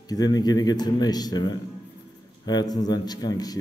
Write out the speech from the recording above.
Gideni geri getirme işlemi hayatınızdan çıkan kişiyi